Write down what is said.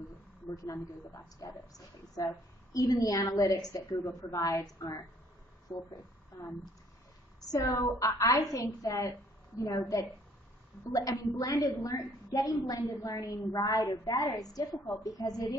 Working on the Google Doc together or something. So even the analytics that Google provides aren't foolproof. So I think that, you know, that, I mean, getting blended learning right or better is difficult because it